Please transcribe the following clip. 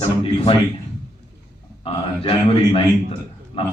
75 January 9th నా.